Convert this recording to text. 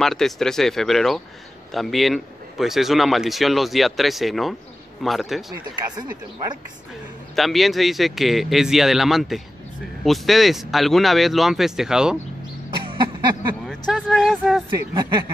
Martes 13 de febrero, también pues es una maldición los días 13, ¿no? Martes. Ni te cases ni te embarques. También se dice que es día del amante. Sí. ¿Ustedes alguna vez lo han festejado? Muchas veces. Sí.